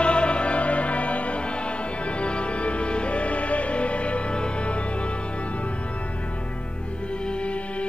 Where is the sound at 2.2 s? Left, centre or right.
Left.